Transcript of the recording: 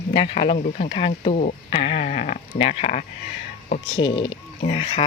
นะคะ ลองดูข้างๆตู้ นะคะ โอเค นะคะ